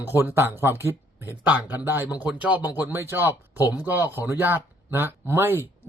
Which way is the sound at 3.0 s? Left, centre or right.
Right.